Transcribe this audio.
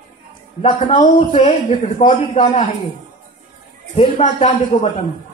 लखनऊ से रिकॉर्डेड गाना है ये, फिल्म चांदी को बटन।